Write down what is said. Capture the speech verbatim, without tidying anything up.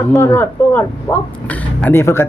ตอนหอดตอนป๊บ อันนี้เพิ่นก็